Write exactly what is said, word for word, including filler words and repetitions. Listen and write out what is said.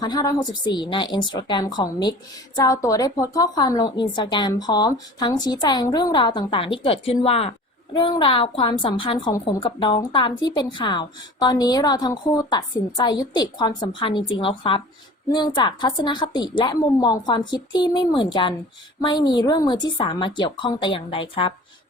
พันห้าร้อยหกสิบสี่ ใน Instagram ของมิก เจ้าตัวได้โพสต์ข้อความลง Instagram พร้อมทั้งชี้แจงเรื่องราวต่างๆที่เกิดขึ้นว่า เรื่องราวความสัมพันธ์ของผมกับน้องตามที่เป็นข่าว ตอนนี้เราทั้งคู่ตัดสินใจยุติความสัมพันธ์จริงๆแล้วครับ เนื่องจากทัศนคติและมุมมองความคิดที่ไม่เหมือนกัน ไม่มีเรื่องมือที่สามมาเกี่ยวข้องแต่อย่างใดครับ